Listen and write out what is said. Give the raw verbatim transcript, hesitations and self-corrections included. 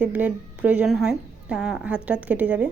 Blade প্রয়োজন হয়, তা হাত টাত কেটে যাবে।